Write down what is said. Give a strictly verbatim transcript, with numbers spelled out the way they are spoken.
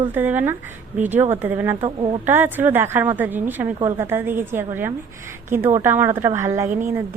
তুলতে দেবে না, ভিডিও করতে দেবে না। তো ওটা ছিল দেখার মতো জিনিস। আমি কলকাতায় দেখেছি অ্যাকোয়ারিয়ামে, কিন্তু ওটা আমার অতটা ভালো লাগেনি। কিন্তু।